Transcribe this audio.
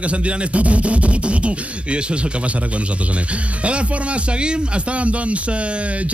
Que sentiran és tu, tu, tu, tu, tu, tu. I això és el que passarà quan nosaltres anem. De totes formes, seguim. Estàvem, doncs, ja.